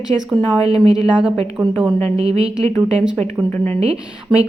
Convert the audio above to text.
చేసుకున్న ఆయిల్ని మీరు ఇలాగా పెట్టుకుంటూ ఉండండి. Weekly 2 times పెట్టుకుంటుండండి. మీకు.